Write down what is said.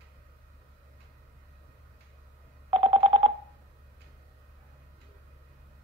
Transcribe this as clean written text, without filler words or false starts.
(no speech)